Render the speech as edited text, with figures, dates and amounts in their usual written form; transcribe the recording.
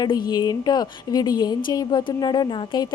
ఏంటో వీడు ఏం చేయబోతున్నాడో నాకైతే.